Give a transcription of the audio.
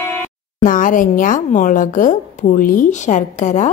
നാരങ്ങ, മുളക്, പുളി, ശർക്കര.